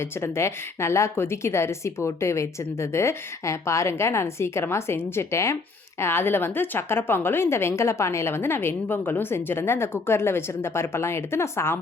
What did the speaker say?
வச்சுருந்தேன். நல்லா கொதிக்குது அரிசி போட்டு வச்சுருந்தது. பாருங்கள், நான் சீக்கிரமாக செஞ்சுட்டேன். அதில் வந்து சக்கரை பொங்கலும் இந்த வெண்கல பானையில் வந்து நான் வெண்பொங்கலும் செஞ்சுருந்தேன். அந்த குக்கரில் வச்சுருந்த பருப்பெல்லாம் எடுத்து நான் சாம்பார்.